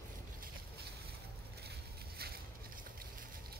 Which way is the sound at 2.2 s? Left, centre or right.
Right.